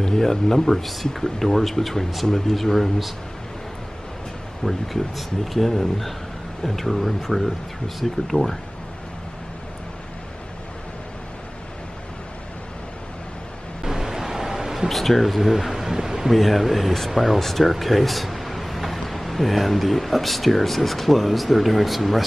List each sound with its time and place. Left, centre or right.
0.0 s speech: centre
0.7 s speech: centre
4.6 s speech: centre
13.8 s a sound: centre
14.9 s speech: centre
16.3 s speech: centre
17.4 s speech: centre